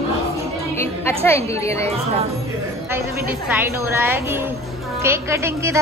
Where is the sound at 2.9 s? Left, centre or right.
Centre.